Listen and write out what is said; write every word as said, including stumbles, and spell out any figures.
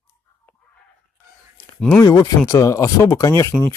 Ну и, в общем-то, особо, конечно, ничего.